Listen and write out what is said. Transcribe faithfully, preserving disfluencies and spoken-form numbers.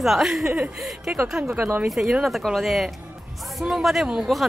さ、結構韓国のお店いろんなところでその場でもうご飯。